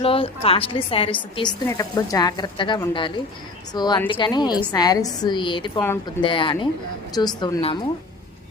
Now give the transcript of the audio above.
Costly saris తీసుకునేటప్పుడు జాగ్రత్తగా ఉండాలి. సో అందుకని ఈ శారీస్ ఏది బాగుంటుందే అని చూస్తున్నాము.